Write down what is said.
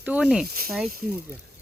Tuni.